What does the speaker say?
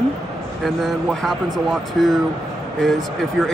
And then what happens a lot too is if you're